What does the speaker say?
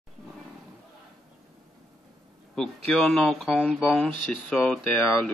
仏教の根本思想である。